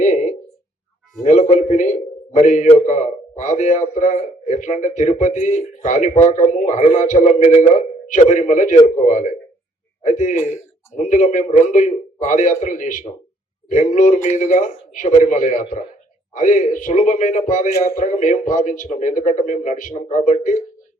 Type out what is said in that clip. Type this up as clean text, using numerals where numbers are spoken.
నెలకొల్పిని. మరి ఈ యొక్క పాదయాత్ర ఎట్లంటే తిరుపతి, కాణిపాకము, అరుణాచలం మీదుగా శబరిమల చేరుకోవాలి. అయితే ముందుగా మేము 2 పాదయాత్రలు చేసినాం. బెంగళూరు మీదుగా శబరిమల యాత్ర. అదే సులభమైన పాదయాత్రగా మేము భావించినాం, ఎందుకంటే మేము నడిచినాం కాబట్టి.